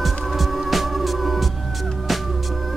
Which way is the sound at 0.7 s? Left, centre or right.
Centre.